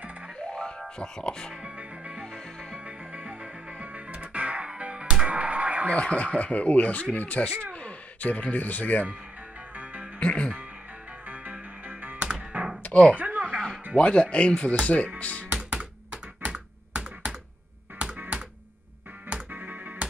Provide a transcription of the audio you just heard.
Fuck off. No. Oh, yes, give me a test. See if I can do this again. Oh, why did I aim for the 6?